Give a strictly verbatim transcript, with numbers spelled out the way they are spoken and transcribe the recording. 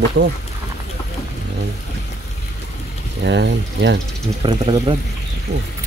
Buto. Yan. Yan. Yan. Hindi pa rin talaga, Brad. Oh.